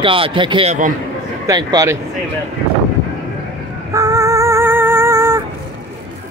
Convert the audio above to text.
God, take care of them. Thanks, buddy. See you, man.